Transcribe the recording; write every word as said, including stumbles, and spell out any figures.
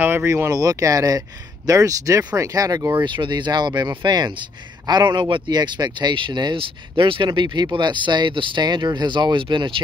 However you want to look at it, there's different categories for these Alabama fans. I don't know what the expectation is. There's gonna be people that say the standard has always been a